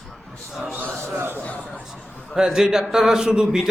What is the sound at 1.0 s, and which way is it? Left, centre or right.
Speech, right.